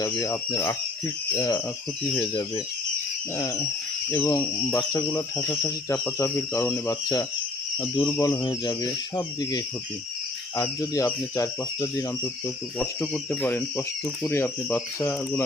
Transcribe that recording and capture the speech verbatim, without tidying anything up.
যাবে, আপনার আর্থিক ক্ষতি হয়ে যাবে এবং বাচ্চাগুলো ঠাসাঠাসি চাপাচাপির কারণে বাচ্চা দুর্বল হয়ে যাবে, সব দিকে ক্ষতি। আর যদি আপনি চার পাঁচটা দিন অন্তত একটু কষ্ট করতে পারেন, কষ্ট করে আপনি বাচ্চাগুলো।